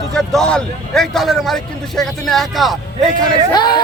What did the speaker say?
যে দল, এই দলের মালিক কিন্তু শেখ হাসিনা একা। এইখানে।